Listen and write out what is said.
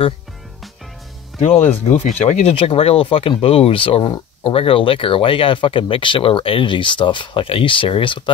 Do all this goofy shit. Why can't you just drink regular fucking booze or regular liquor? Why you gotta fucking mix shit with energy stuff? Like, are you serious with that?